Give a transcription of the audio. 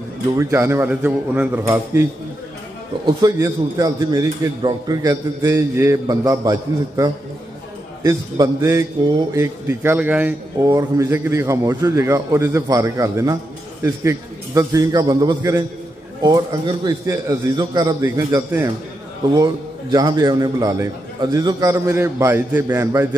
जो भी चाहने वाले थे वो उन्होंने दरख्वास्त की। तो उस वक्त ये सूरत हाल थी मेरी कि डॉक्टर कहते थे ये बंदा बच नहीं सकता, इस बंदे को एक टीका लगाएं और हमेशा के लिए खामोश हो जाएगा और इसे फारिग कर देना, इसके तदफीन का बंदोबस्त करें और अगर कोई इसके अजीज़ अकारिब देखना चाहते हैं तो वो जहाँ भी है उन्हें बुला लें। अजीज़ अकारिब मेरे भाई थे, बहन भाई थे।